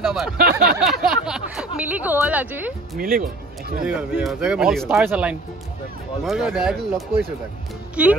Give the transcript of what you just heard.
মিলি গ'ল আজি। মিলি গ'ল। মিলি গ'ল, মিলি গ'ল, সঁচাকৈ মিলি গ'ল। All stars align. মই ডাইৰেক্টলি লগ কৰিছোঁ তাক। কি?